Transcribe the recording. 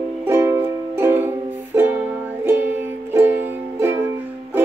And frolic in the